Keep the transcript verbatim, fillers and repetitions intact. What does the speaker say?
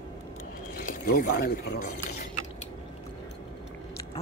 너무 많아, 이거 덜어가.